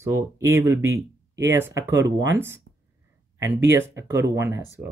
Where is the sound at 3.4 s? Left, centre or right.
Centre.